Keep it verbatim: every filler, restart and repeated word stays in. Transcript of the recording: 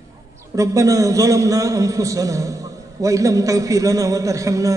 Rabbana zalamna anfusana wa illam taghfir lana wa tarhamna.